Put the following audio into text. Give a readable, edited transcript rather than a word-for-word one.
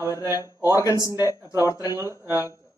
അവരുടെ ഓർഗൻസിന്റെ പ്രവർത്തനങ്ങൾ.